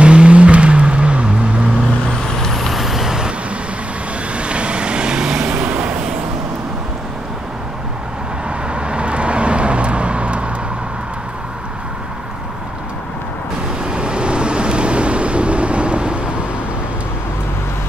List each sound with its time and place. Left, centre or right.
0.0 s vehicle: right
2.5 s vehicle: centre
2.8 s vehicle: centre
3.1 s vehicle: right
4.4 s vehicle: right
8.5 s vehicle: right
13.8 s vehicle: right